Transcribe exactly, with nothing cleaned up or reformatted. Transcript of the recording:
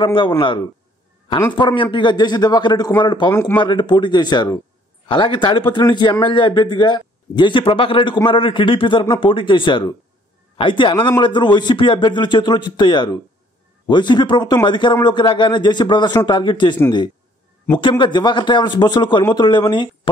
గా ఉన్నారు. అనంతపురం ఎంపీగా జేసీ దివాకర్ రెడ్డి కుమారుడు పవన్ కుమార్ రెడ్డి పోటీ చేశారు. అలాగే తాడిపత్రి నుంచి ఎమ్మెల్యే అభ్యర్థిగా జేసీ ప్రభాకర్ రెడ్డి కుమారుడు టీడీపీ తరఫున పోటీ చేశారు. అయితే అన్నదమ్ములిద్దరూ వైసీపీ అభ్యర్థుల చేతిలో చిత్తయ్యారు. వైసీపీ ప్రభుత్వం అధికారంలోకి రాగానే జేసీ బ్రదర్స్ను టార్గెట్ చేసింది. ముఖ్యంగా దివాకర్ ట్రావెల్స్ బస్సులకు అనుమతులు లేవని.